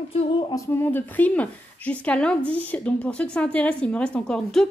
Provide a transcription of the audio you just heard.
Euros en ce moment de prime jusqu'à lundi. Donc pour ceux que ça intéresse, il me reste encore deux.